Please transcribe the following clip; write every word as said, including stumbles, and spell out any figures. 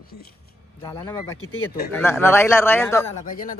झाला ना बाबा, किती घेतो? ना- ना, राहिला राहील तो. झाला पाहिजे ना.